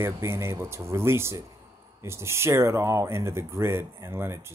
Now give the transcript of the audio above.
Of being able to release it is to share it all into the grid and let it just